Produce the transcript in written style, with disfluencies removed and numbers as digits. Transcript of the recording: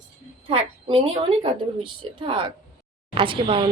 থাক মিনি, অনেক আদর হইছে, থাক। আজকে।